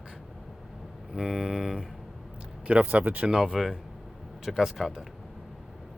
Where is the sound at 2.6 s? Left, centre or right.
Right.